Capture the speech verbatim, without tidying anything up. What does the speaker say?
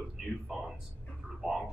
New funds through long.